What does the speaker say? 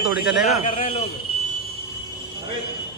थोड़ी चलेगा। कर रहे हैं लोग।